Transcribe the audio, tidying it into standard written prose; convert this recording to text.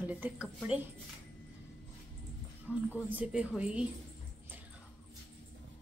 लेते कपड़े कौन कौन से पे होएगी।